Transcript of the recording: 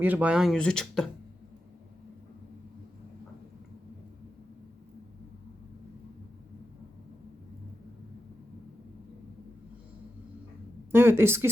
Bir bayan yüzü çıktı. Evet, eski.